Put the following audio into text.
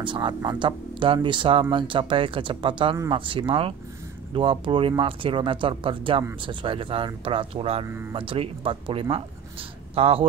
Sangat mantap dan bisa mencapai kecepatan maksimal 25 km per jam sesuai dengan Peraturan Menteri 45 Tahun.